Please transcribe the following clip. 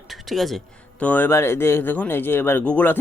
ঠিক আছে। তো এবার দেখুন, এই যে এবার গুগল।